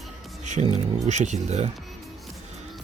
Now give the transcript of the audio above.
Şimdi bu şekilde.